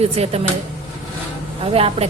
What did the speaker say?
છે. તમે હવે આપણે.